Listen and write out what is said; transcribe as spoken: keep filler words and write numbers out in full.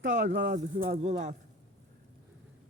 Stała dwa razy chyba albo raz.